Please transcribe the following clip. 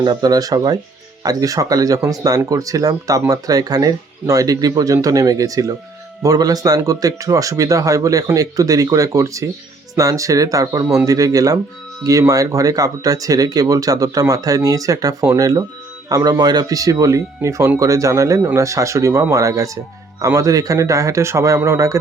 আপনারা সবাই। আজকে সকালে যখন স্নান করছিলাম, তাপমাত্রা এখানে 9 ডিগ্রি পর্যন্ত নেমে গেছিল। ভোরবেলা স্নান করতে একটু অসুবিধা হয় বলে এখন একটু দেরি করে করছি। স্নান সেরে তারপর মন্দিরে গেলাম। গিয়ে মায়ের ঘরে কাপড়টা ছেড়ে কেবল চাদরটা মাথায় নিয়েছি, একটা ফোন এলো। আমরা ময়রা পিসি বলি, উনি ফোন করে জানালেন ওনার শাশুড়ি মা মারা গেছে। আমাদের এখানে ডাইহাটে সবাই আমরা ওনাকে।